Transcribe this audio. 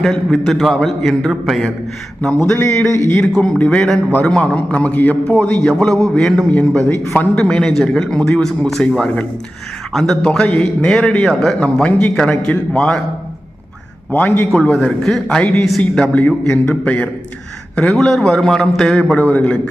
Withdrawal என்று பெயர். நம் முதலீடு ஈர்க்கும் டிவிடெண்ட் வருமானம் நமக்கு எப்போது எவ்வளவு வேண்டும் என்பதை ஃபண்டு மேனேஜர்கள் முடிவு செய்வார்கள். அந்த தொகையை நேரடியாக நம் வங்கி கணக்கில் வாங்கிக் கொள்வதற்கு IDCW என்று பெயர். ரெகுலர் வருமானம் தேவைப்படுபவர்களுக்கு.